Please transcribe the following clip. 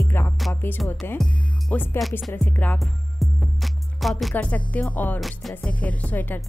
Graph copies होते हैं उस पर आप इस तरह से ग्राफ कॉपी कर सकते हो और उस तरह से फिर स्वेटर।